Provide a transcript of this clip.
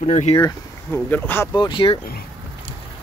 Here. I'm gonna hop out here.